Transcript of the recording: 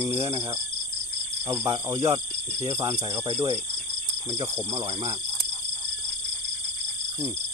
เนื้อนะครับ เอายอดเพี้ยฟานใส่เข้าไปด้วย มันจะขมอร่อยมาก